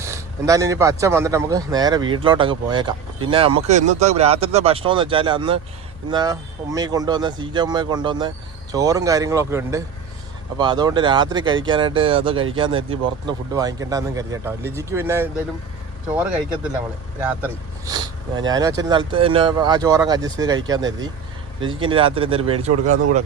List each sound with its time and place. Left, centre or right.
0.0 s speech: centre
17.2 s speech: centre
22.7 s speech: right